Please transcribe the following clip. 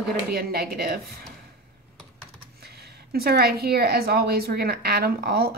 Going to be a negative. And so right here, as always, we're going to add them all